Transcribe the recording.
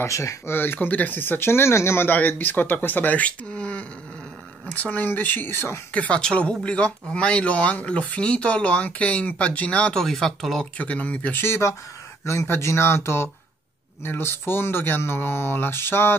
Il computer si sta accendendo, andiamo a dare il biscotto a questa bestia. Sono indeciso. Che faccio? Lo pubblico? Ormai l'ho finito, l'ho anche impaginato, ho rifatto l'occhio che non mi piaceva, l'ho impaginato nello sfondo che hanno lasciato.